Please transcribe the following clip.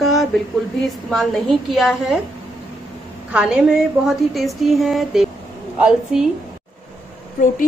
का बिल्कुल भी इस्तेमाल नहीं किया है। खाने में बहुत ही टेस्टी है। अलसी प्रोटीन।